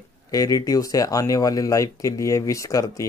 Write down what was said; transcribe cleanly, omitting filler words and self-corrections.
एरिटिव से आने वाली लाइफ के लिए विश करती।